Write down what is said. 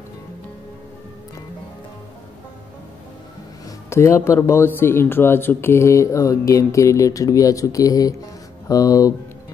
तो यहाँ पर बहुत से इंट्रो आ चुके हैं, गेम के रिलेटेड भी आ चुके हैं।